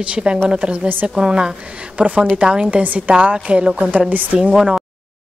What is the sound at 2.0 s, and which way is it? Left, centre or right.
Speech, right.